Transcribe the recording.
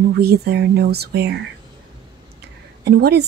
Whither knows where. And what is